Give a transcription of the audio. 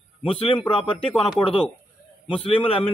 ముస్లిం property కొనకూడదు, ముస్లింలు అమ్మిన.